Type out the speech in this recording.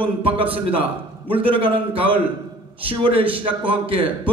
반갑습니다. 물들어가는 가을 10월의 시작과 함께.